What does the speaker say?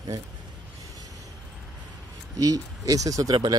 Y esa es otra palabra.